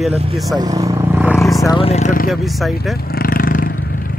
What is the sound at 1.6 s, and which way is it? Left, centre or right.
Speech, left.